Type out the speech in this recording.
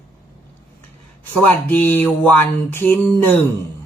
สวัสดีวันที่1